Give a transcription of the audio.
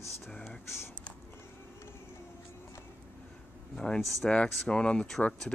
Stacks. 9 stacks going on the truck today.